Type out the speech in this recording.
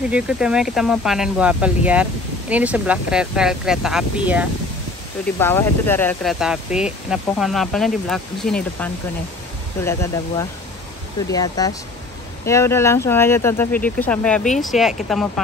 Videoku temanya kita mau panen buah apel liar. Ini di sebelah rel kereta api ya. Tuh di bawah itu ada rel kereta api. Nah, pohon apelnya di belakang, di sini depanku nih. Tuh lihat ada buah. Tuh di atas. Ya udah langsung aja tonton videoku sampai habis ya. Kita mau panen.